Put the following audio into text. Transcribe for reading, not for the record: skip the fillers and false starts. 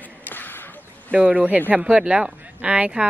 ดูเห็นแพมเพิร์สแล้ว อายเขา